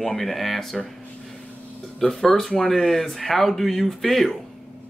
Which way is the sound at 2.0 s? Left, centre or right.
Centre.